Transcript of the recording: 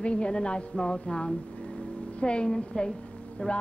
Living here in a nice small town, sane and safe, surrounded.